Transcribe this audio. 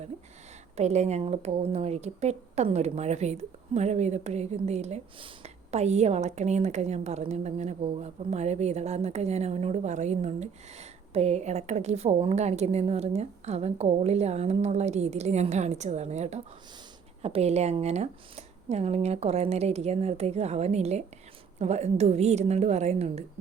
അപ്പോൾ ഇല്ലേ ഞങ്ങൾ പോകുന്ന വഴിക്ക് പെട്ടെന്നൊരു മഴ പെയ്തു. മഴ പെയ്തപ്പോഴേക്കും എന്തെയില്ലേ പയ്യെ വളക്കണേന്നൊക്കെ ഞാൻ പറഞ്ഞുകൊണ്ട് അങ്ങനെ പോവുക. അപ്പം മഴ പെയ്തടാന്നൊക്കെ ഞാൻ അവനോട് പറയുന്നുണ്ട്. അപ്പോൾ ഇടയ്ക്കിടയ്ക്ക് ഈ ഫോൺ കാണിക്കുന്നതെന്ന് പറഞ്ഞാൽ അവൻ കോളിലാണെന്നുള്ള രീതിയിൽ ഞാൻ കാണിച്ചതാണ് കേട്ടോ. അപ്പോൾ ഇല്ലേ അങ്ങനെ ഞങ്ങളിങ്ങനെ കുറേ നേരം ഇരിക്കാൻ നേരത്തേക്ക് അവനില്ലേ ദുവി ഇരുന്നുകൊണ്ട് പറയുന്നുണ്ട്.